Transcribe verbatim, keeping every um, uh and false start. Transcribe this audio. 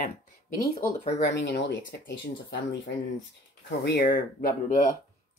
Beneath all the programming and all the expectations of family, friends, career, blah, blah, blah.